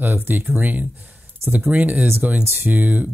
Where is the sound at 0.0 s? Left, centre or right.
Right.